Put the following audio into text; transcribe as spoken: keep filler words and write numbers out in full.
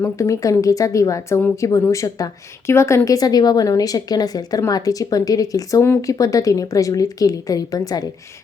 मग तुम्ही कणकेचा दिवा चौमुखी बनवू शकता किंवा कणकेचा दिवा बनवणे शक्य नसेल तर मातीची पंती देखील चौमुखी पद्धतीने प्रज्वलित केली तरी पण चालेल.